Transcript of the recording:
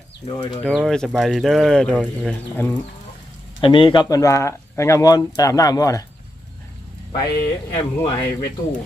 โดย โดยสบายดีเด้อโดยอันมีกับอันว่าอันงามงอนไปอาบน้ำบ่น่ะ ไปแอมหัวให้แม่ตู้